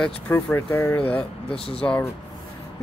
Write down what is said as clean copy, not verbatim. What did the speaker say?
That's proof right there that this is all,